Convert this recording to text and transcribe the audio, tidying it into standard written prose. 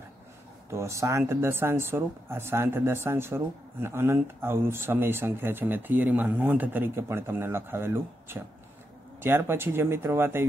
તો શાંત દશાંશ સ્વરૂપ, આ શાંત દશાંશ સ્વરૂપ અને અનંત આવૃત સમય સંખ્યા છે. મેં થિયરીમાં નોંધ તરીકે પણ તમને લખાવેલું છે. ત્યાર પછી જે મિત્રો વાત આવી.